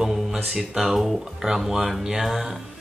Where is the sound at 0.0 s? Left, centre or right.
Centre.